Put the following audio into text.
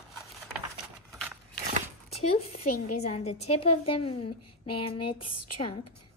Two fingers on the tip of the mammoth's trunk.